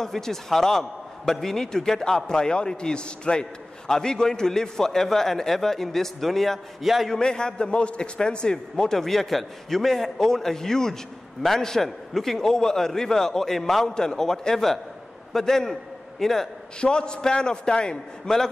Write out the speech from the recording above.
Which is haram. But we need to get our priorities straight. Are we going to live forever and ever in this dunya? Yeah, you may have the most expensive motor vehicle. You may own a huge mansion looking over a river or a mountain or whatever. But then, in a short span of time,